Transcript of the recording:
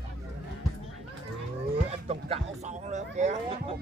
Ừ, anh tổng cạo xong rồi kìa.